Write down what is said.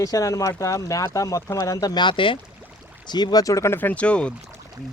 వేసాను అనమాట. మేత మొత్తం అదంతా మేతే. చీప్గా చూడకండి ఫ్రెండ్స్.